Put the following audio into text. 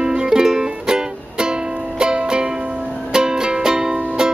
(no speech)